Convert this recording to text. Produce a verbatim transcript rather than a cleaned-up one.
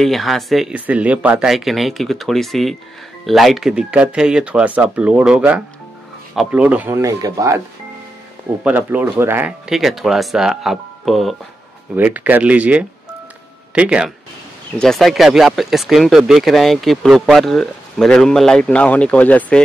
यहाँ से इसे ले पाता है कि नहीं, क्योंकि थोड़ी सी लाइट की दिक्कत है। ये थोड़ा सा अपलोड होगा, अपलोड होने के बाद ऊपर अपलोड हो रहा है, ठीक है। थोड़ा सा आप वेट कर लीजिए, ठीक है। जैसा कि अभी आप स्क्रीन पे देख रहे हैं कि प्रॉपर मेरे रूम में लाइट ना होने की वजह से।